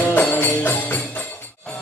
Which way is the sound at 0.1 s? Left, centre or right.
Left.